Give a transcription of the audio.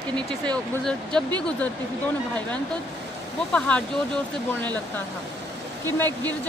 के नीचे से जब भी गुजरती थी दोनों भाई बहन, तो वो पहाड़ जोर जोर से बोलने लगता था कि मैं गिर।